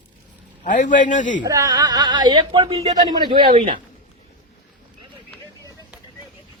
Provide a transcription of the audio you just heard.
આવ્યા નથી. અરે, આ એક પણ બિલ દેતા નહીં મને જોયા વિના.